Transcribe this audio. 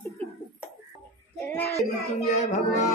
मृत्युंजय भगवान।